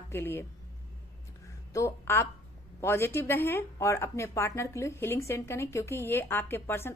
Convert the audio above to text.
आपके लिए। तो आप पॉजिटिव रहें और अपने पार्टनर के लिए हीलिंग सेंड करें, क्योंकि ये आपके पर्सन।